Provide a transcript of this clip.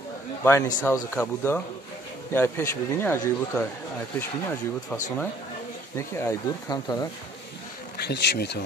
Байни савзу кабуда. Ай пеш бибини, аҷоибот, ай пеш бини, аҷоибот фасона. Неки ай дур камтарак хел чӣ метавон.